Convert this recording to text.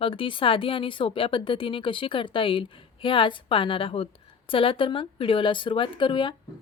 अगदी साधी आणि सोप्या पद्धतीने कशी करता येईल हे आज पाहणार आहोत. चला तर मग व्हिडिओला सुरुवात करूया.